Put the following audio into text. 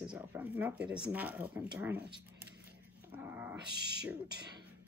Is open. Nope, it is not open. Darn it. Ah, shoot.